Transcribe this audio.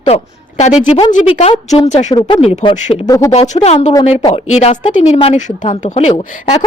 তাদের জীবন জীবিকা জুম চাষের উপর নির্ভরশীল। বহু বছরের আন্দোলনের পর এই রাস্তাটি নির্মাণের সিদ্ধান্ত হলেও এখন